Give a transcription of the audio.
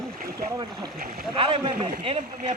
চরম একটা। আরে এনে।